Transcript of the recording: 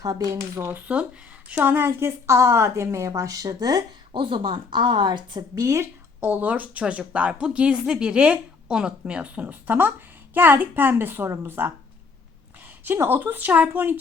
Haberiniz olsun. Şu an herkes A demeye başladı. O zaman A artı 1 olur çocuklar. Bu gizli biri unutmuyorsunuz. Tamam. Geldik pembe sorumuza. Şimdi 30 çarpı 12.